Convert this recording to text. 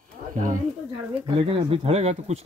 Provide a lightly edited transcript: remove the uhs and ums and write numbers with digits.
लेकिन अभी झड़ेगा तो कुछ।